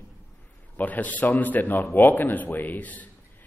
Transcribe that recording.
But his sons did not walk in his ways.